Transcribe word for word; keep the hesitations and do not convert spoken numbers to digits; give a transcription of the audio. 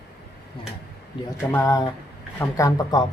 นะฮะเดี๋ยวจะมาทำการประกอบ